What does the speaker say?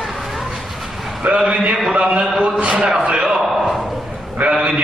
그래가지고 이제 그 다음날 또 찾아갔어요. 그래가지고 이제.